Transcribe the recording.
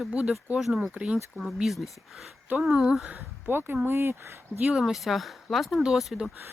Буде в кожному українському бізнесі. Тому, поки ми ділимося власним досвідом,